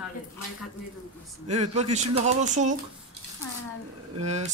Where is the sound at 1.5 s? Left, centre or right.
Centre.